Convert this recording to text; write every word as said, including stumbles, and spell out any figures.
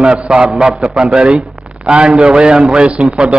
Runners are locked up and ready, and away and racing for the